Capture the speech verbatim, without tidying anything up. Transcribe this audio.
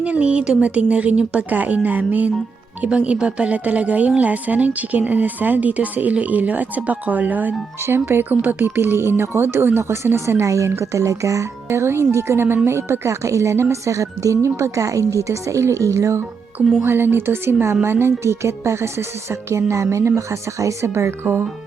Finally, dumating na rin yung pagkain namin. Ibang-iba pala talaga yung lasa ng chicken inasal dito sa Iloilo at sa Bacolod. Siyempre, kung papipiliin ako, doon ako sa nasanayan ko talaga. Pero hindi ko naman maipagkakaila na masarap din yung pagkain dito sa Iloilo. Kumuha lang nito si Mama ng ticket para sa sasakyan namin na makasakay sa barko.